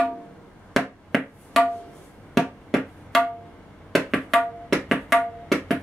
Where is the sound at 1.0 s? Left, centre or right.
Centre.